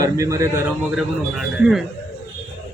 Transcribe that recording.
गरमीमध्ये गरम वगैरे पण होणार नाही.